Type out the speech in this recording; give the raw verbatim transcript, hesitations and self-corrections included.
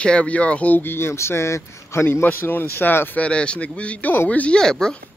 Caviar hoagie, you know what I'm saying? Honey mustard on the side, fat ass nigga. What's he doing? Where's he at, bro?